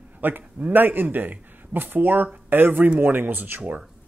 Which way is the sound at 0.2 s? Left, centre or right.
Right.